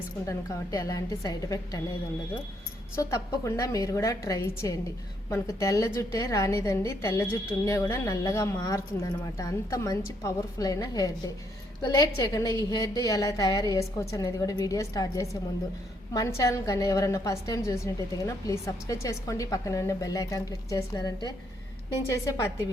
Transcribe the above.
చేసుకుంటాను కాబట్టి ఎలాంటి సైడ్ ఎఫెక్ట్ అనేది ఉండదు. సో తప్పకుండా మీరు కూడా ట్రై చేయండి. మనకు తెల్ల జుట్టే రానిదండి, తెల్ల జుట్టు ఉన్నా కూడా నల్లగా మారుతుంది అనమాట. అంత మంచి పవర్ఫుల్ అయిన hair die. So late చేయకుండా ఈ హెయిర్ డే ఎలా తయారు చేసుకోవచ్చు అనేది కూడా వీడియో స్టార్ట్ చేసే ముందు మన ఛానల్ కానీ ఎవరైనా ఫస్ట్ టైం చూసినట్టయితే కనుక ప్లీజ్ సబ్స్క్రైబ్ చేసుకోండి. పక్కన ఉన్న bell icon click చేసినారంటే నేను చేసే ప్రతి